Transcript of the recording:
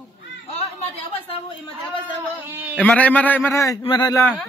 အော် အမတဲ့ အဘစားဖို့ အမတဲ့ အဘစားဖို့။ အမထိုင် အမထိုင် အမထိုင် အမထိုင်လာ။